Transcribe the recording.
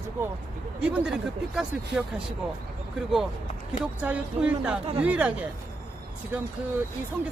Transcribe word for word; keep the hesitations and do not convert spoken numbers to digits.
가지고 이분들이 그 피값을 기억하시고 그리고 기독자유통일당 유일하게 지금 그 이 선교.